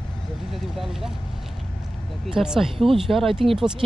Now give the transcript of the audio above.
That's a huge yaar. I think it was.